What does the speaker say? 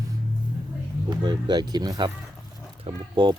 ปลูกไว้เพื่อกินนะครับ ถ้าบ่